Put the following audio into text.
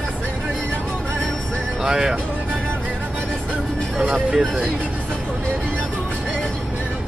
Aí, ó. Olha na Pedro aí.